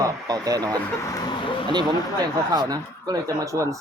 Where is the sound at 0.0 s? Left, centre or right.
Right.